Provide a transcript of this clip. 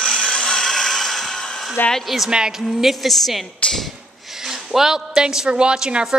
That is magnificent. Well, thanks for watching our first.